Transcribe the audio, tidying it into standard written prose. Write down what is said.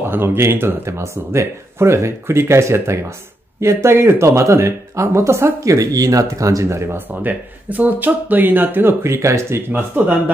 原因となってますので、これをね、繰り返しやってあげます。やってあげると、またね、あ、またさっきよりいいなって感じになりますので、そのちょっといいなっていうのを繰り返していきますと、だんだん